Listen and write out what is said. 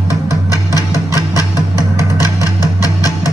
(no speech)